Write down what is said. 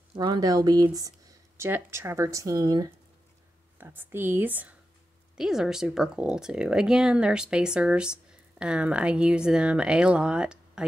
Rondelle beads, jet travertine. That's these. These are super cool too. Again, they're spacers. I use them a lot.